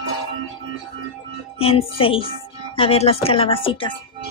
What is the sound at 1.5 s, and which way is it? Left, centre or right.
Speech, centre.